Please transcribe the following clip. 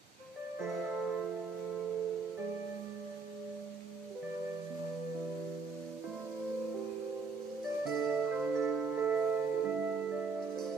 (no speech)